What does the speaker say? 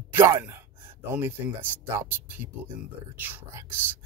Gun. The only thing that stops people in their tracks.